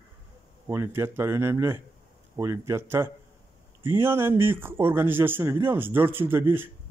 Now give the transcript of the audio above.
Olimpiyatlar önemli. Olimpiyatta dünyanın en büyük organizasyonu biliyor musun? 4 yılda bir.